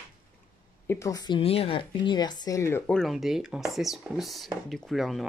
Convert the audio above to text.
Et pour finir, un universel hollandais en 16 pouces de couleur noire.